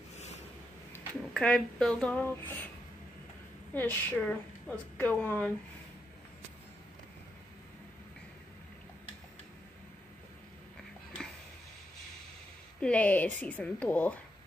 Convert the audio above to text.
Okay, build off. Yeah, sure. Let's go on. Play season 2.